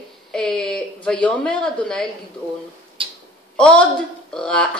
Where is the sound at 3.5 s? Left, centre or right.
Centre.